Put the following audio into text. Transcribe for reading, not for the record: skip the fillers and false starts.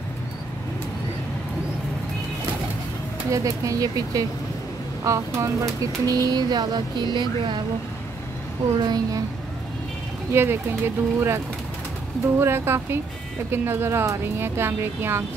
ये देखें, ये पीछे आसमान पर कितनी ज़्यादा चीलें जो हैं वो उड़ रही हैं। ये देखें, ये दूर है, दूर है काफ़ी, लेकिन नज़र आ रही हैं कैमरे की आंख।